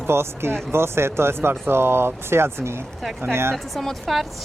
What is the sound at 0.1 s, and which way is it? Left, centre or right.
Speech, right.